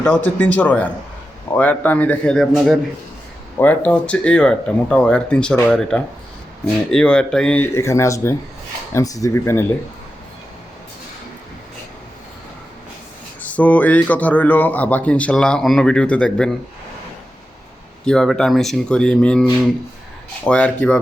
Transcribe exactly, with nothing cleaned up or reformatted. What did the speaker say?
এটা হচ্ছে তিনশোর ওয়্যার। ওয়্যারটা আমি দেখিয়ে দিই আপনাদের। ওয়্যারটা হচ্ছে এই ওয়্যারটা, মোটা ওয়্যার, তিনশোর ওয়্যার এটা। এই ওয়্যারটাই এখানে আসবে এমসিসিবি প্যানেলে। সো এই কথা রইলো, আর বাকি ইনশাল্লাহ অন্য ভিডিওতে দেখবেন কীভাবে টার্মিনেশন করি, মেন ওয়্যার কীভাবে।